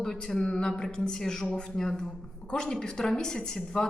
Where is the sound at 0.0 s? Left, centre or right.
Centre.